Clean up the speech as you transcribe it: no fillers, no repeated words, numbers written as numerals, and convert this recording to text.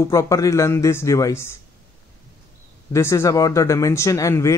Properly learn this device. This is about the dimension and weight.